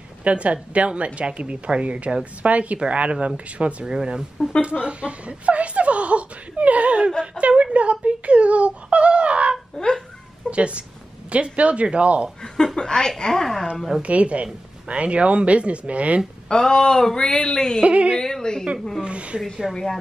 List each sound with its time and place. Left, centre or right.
0.2 s speech: right
3.8 s speech: centre
9.8 s fowl: centre
10.5 s speech: right
12.7 s speech: centre
14.0 s speech: right
16.4 s speech: centre
17.8 s speech: right
18.1 s speech: centre
19.0 s speech: right
19.7 s speech: centre